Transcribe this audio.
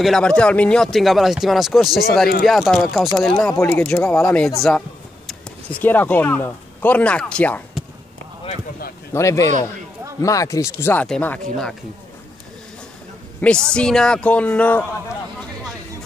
Che la partita al Mignottingham la settimana scorsa è stata rinviata a causa del Napoli che giocava alla mezza. Si schiera con Cornacchia. Non è vero. Macri, scusate, Macri. Messina con